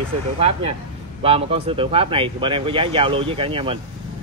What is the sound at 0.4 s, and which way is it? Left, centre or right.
A man's voice, centre.